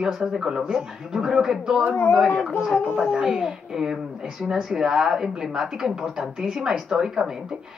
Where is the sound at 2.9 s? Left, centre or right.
Right.